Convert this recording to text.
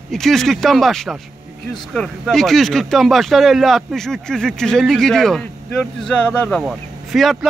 240'tan başlar. 240'da 240'tan başlar, 50, 60, 300, 350 gidiyor. 400'e kadar da var. Fiyatlar.